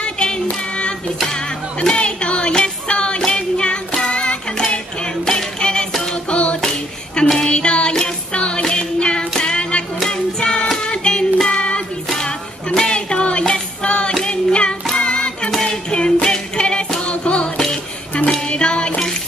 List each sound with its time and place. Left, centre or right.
0.0 s child singing: left
1.8 s music: left
3.3 s child singing: left
5.0 s music: centre
9.3 s a sound: left
10.0 s music: left
12.8 s a sound: left
14.2 s music: left